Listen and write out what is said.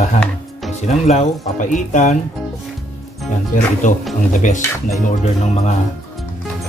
May sinanglaw, papaitan. Yan, pero ito ang the best na in-order ng mga